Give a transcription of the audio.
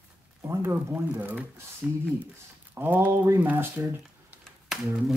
Oingo Boingo CDs, all remastered. They're